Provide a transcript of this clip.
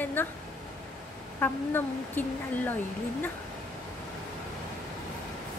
เนาะ ปั๊มนมกินอร่อยเลยเนาะ